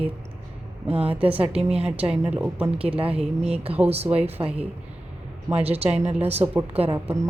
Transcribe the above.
त्यासाठी मी हा channel open केला आहे. मी एक हाऊसवाईफ आहे. माझ्या चॅनलला सपोर्ट करा, पण.